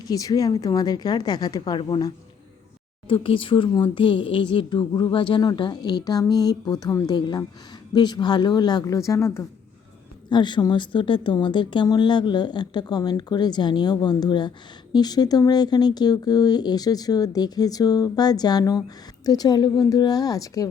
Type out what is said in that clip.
কিছুই আমি তোমাদেরকে আর দেখাতে পারবো না। তো কিছুর মধ্যে এই যে ডুগরু বাজানোটা, এটা আমি এই প্রথম দেখলাম, বেশ ভালোও লাগলো জানো তো। আর সমস্তটা তোমাদের কেমন লাগলো একটা কমেন্ট করে জানিও বন্ধুরা। নিশ্চয়ই তোমরা এখানে কেউ কেউ এসেছো, দেখেছো বা জানো। তো চলো বন্ধুরা, আজকে।